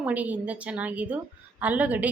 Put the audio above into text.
ಮಡಿಯಿಂದ ಚೆನ್ನಾಗಿದು ಆಲೂಗಡ್ಡೆ.